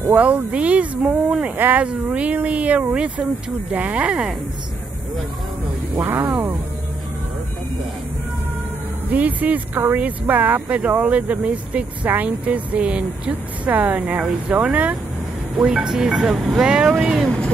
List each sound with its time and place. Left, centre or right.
0.1 s speech: right
5.9 s speech: right
9.1 s speech: right
15.5 s speech: centre